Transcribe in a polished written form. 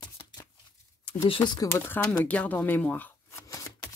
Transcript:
Des choses que votre âme garde en mémoire.